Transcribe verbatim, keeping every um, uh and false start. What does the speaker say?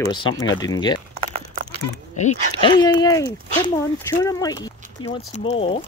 There was something I didn't get. Hey, hey, hey, hey, come on, chewing on my ear. You want some more?